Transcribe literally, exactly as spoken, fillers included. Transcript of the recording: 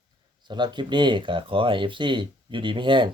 สำหรับคลิปนี้ก็ขอให้ FC อยู่ดีมีแห้ง